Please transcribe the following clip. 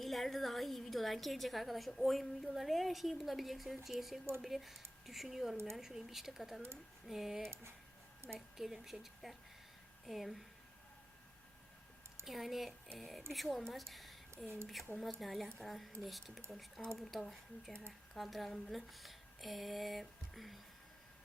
İleride daha iyi videolar gelecek arkadaşlar. Oyun videoları, her şeyi bulabileceksiniz. CSGO bile düşünüyorum yani. Şurayı bir işte katalım. Belki gelir bir şeycikler. Yani bir şey olmaz. Bir şey olmaz ne alaka lan, leş gibi konuştum. Aa, burada var mücevher. Kaldıralım bunu.